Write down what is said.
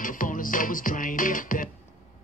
Your phone is always drained. That.